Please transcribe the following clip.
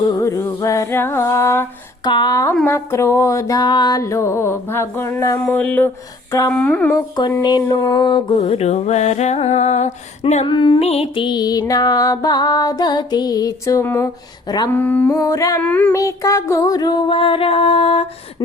గురువరా. కామ క్రోధాలోభ గుణములు క్రమ్ముకొనెను గురువరా. నమ్మితి నా బాధ తీర్చుము రమ్ము రమ్మిక గురువరా.